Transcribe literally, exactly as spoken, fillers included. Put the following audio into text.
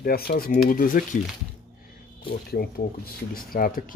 Dessas mudas aqui. Coloquei um pouco de substrato aqui.